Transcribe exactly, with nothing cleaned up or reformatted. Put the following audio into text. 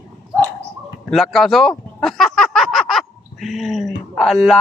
Lakas oh. Ala.